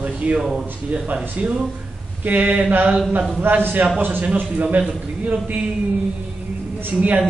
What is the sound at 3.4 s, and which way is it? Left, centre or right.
Speech, right.